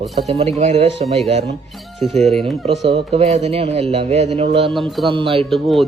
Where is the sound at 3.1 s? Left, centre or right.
Right.